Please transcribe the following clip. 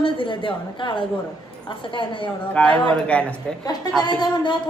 दिलं देवानं, काळं गोरं असं काय नाही एवढं. काळ गोरं काय नसते. कष्ट करायचं म्हणल्यावर.